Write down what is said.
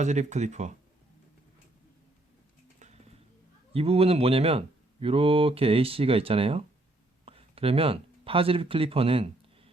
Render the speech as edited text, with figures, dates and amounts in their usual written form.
Positive clipper. 이 부분은 뭐냐면 이렇게 AC가 있잖아요. 그러면 positive clipper는